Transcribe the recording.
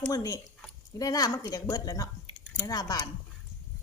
มื้อนี้อยู่ในนามันก็อยากเบิดแหล้วเนาะในนาบ้าน